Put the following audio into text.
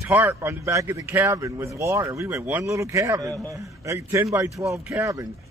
Tarp on the back of the cabin was water. We went one little cabin, like 10 by 12 cabin.